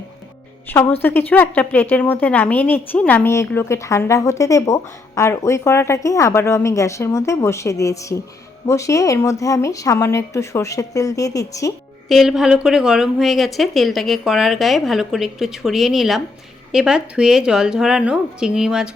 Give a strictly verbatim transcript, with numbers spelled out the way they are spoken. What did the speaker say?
সমস্ত কিছু একটা প্লেটের মধ্যে নামিয়ে নিচ্ছি। নামিয়ে এগুলোকে ঠান্ডা হতে দেব। আর ওই কড়াটাকেই আবারও আমি গ্যাসের মধ্যে বসিয়ে দিয়েছি। বসিয়ে এর মধ্যে আমি সামান্য একটু সর্ষের তেল দিয়ে দিচ্ছি। তেল ভালো করে গরম হয়ে গেছে। তেলটাকে কড়ার গায়ে ভালো করে একটু ছড়িয়ে নিলাম। এবার ধুয়ে জল ঝরানো চিংড়ি মাছ।